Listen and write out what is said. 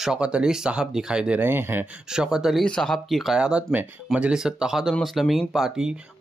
शौकत अली साहब दिखाई दे रहे हैं। शौकत अली साहब की क़यादत में मजलिस इत्तेहादुल मुस्लिमीन पार्टी।